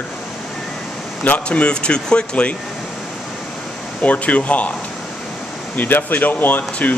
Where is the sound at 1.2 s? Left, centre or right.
Left.